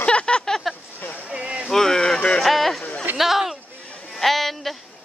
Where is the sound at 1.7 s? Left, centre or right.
Centre.